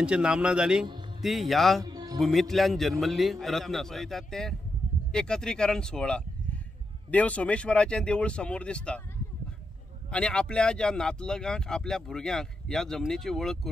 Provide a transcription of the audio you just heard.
नामना जाली ती ह्या भुमींतल्यान जन्मल्ली रत्न आसा. पळयतात ते एकत्रीकरण सुवाळा. देव सोमेश्वराचें देवूळ समोर दिसता आनी आपल्या ज्या नातलगांक, आपल्या भुरग्यांक ह्या जमनीची वळख.